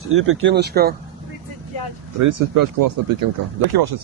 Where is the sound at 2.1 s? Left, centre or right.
Right.